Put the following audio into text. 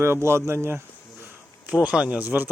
Обладнання. Прохання звертатися.